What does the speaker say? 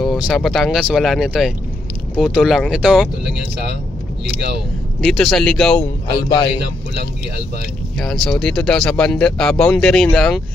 So, sa Batangas wala nito eh. Puto lang. Ito, Ito lang yan sa Ligao. Dito sa Ligao, Albay. Boundary ng Polangui, Albay. Yan, so dito daw sa boundary ng